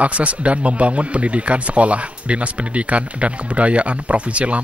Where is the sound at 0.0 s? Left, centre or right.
Right.